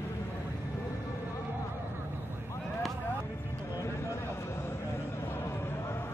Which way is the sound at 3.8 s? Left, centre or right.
Left.